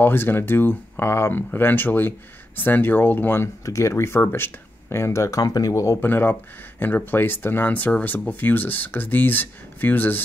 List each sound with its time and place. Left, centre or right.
0.0 s speech: left
3.6 s speech: left
5.4 s speech: left
5.9 s speech: left